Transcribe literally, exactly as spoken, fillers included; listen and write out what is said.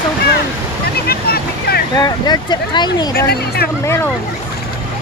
So brave. They're, they're t- tiny. They're so little.